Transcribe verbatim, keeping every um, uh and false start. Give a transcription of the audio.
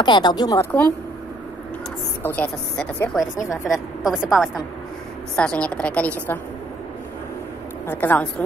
Пока я долбил молотком, получается, это сверху, это снизу, отсюда повысыпалось там сажи некоторое количество. Заказал инструмент.